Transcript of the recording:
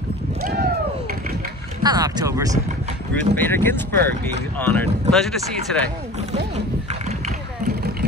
On October's Ruth Bader Ginsburg being honored. Pleasure to see you today.